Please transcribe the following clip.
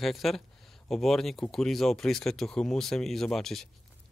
Hektar, obornik, kukurydza, opryskać to humusem i zobaczyć.